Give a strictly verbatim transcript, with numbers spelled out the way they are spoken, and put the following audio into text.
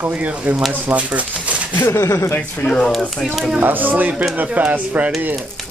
You in my slumber. Thanks for your. Uh, thanks for the. I'll sleep in the Fast Freddy.